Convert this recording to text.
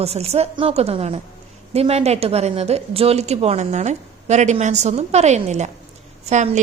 Proposals നോക്കുന്നതാണ്. ഡിമാൻഡായിട്ട് പറയുന്നത് ജോലിക്ക് പോകണമെന്നാണ്. വേറെ ഡിമാൻഡ്സ് ഒന്നും പറയുന്നില്ല. ഫാമിലി.